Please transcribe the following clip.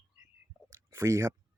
ฟรีครับ